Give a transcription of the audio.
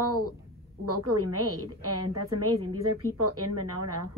All locally made, and that's amazing. These are people in Monona.